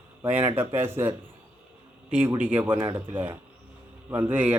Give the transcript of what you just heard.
பையன்கிட்ட பேசுறார். டீ குடிக்க போன இடத்துல வந்து.